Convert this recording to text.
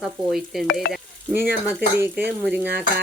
പോയിട്ടുണ്ട്. ഇനി നമുക്ക് ഇതിലേക്ക് മുരിങ്ങാക്കായ.